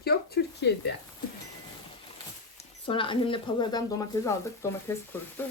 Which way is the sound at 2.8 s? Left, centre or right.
Centre.